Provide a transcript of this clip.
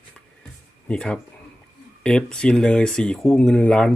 นี่ครับ FC เลย 4 คู่เงินล้าน